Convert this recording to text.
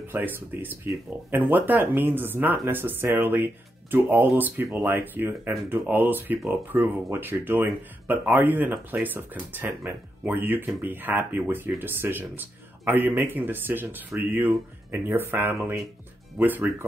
Place with these people? And what that means is not necessarily do all those people like you and do all those people approve of what you're doing, but are you in a place of contentment where you can be happy with your decisions? Are you making decisions for you and your family with regard